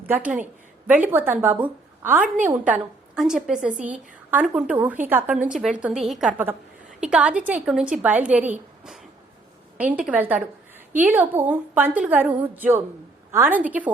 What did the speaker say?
గట్లనే వెళ్ళిపోతాను బాబు, ఆడనే ఉంటాను అని చెప్పేసేసి అనుకుంటూ ఇక అక్కడి నుంచి వెళ్తుంది కర్పగం. ఇక ఆదిత్య ఇక్కడి నుంచి బయలుదేరి ఇంటికి వెళ్తాడు. ఈలోపు పంతులు గారు ఆనందికి ఫోన్.